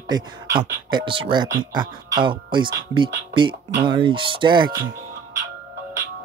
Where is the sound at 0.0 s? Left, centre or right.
Centre.